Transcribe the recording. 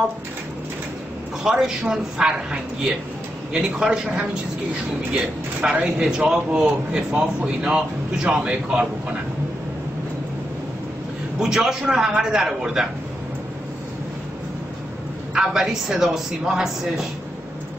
کارشون فرهنگیه، یعنی کارشون همین چیزی که ایشون می‌گه، برای حجاب و عفاف و اینا تو جامعه کار بکنن. بودجه‌هاشون هم همه رو در آوردن. اولی صدا و سیما هستش.